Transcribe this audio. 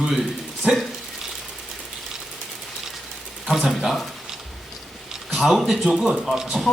둘, 셋. 감사합니다. 가운데 쪽은.